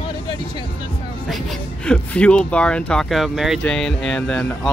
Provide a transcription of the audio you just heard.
Fuel Bar and Taco, Mary Jane, and then